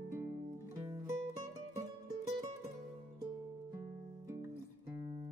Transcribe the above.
(no speech)